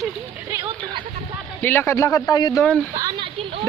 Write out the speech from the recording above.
Lilakad-lakad tayo doon. Paana, Jill, oh.